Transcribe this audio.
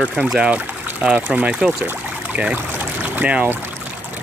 Comes out from my filter. Okay, now.